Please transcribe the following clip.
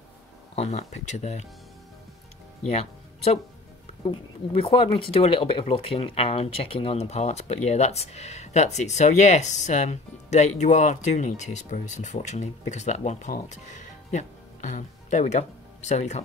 on that picture there. Yeah, so required me to do a little bit of looking and checking on the parts, but yeah, that's it. So yes, you do need two sprues, unfortunately, because of that one part. Yeah, there we go. So you can't.